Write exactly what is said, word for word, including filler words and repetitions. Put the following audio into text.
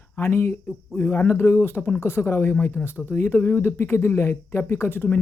आणि अन्नद्रव्य व्यवस्थापन कसं करावं हे माहिती नसतं. तर इथं विविध पिके दिलेली आहेत, त्या पिकाची तुम्ही.